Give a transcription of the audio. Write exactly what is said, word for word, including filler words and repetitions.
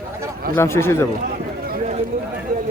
নিলাম শেষ হয়ে যাবো।